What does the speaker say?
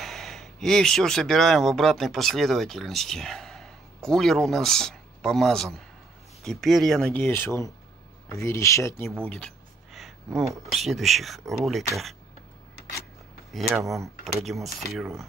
И все собираем в обратной последовательности. Кулер у нас помазан. Теперь, я надеюсь, он верещать не будет. Ну, в следующих роликах я вам продемонстрирую.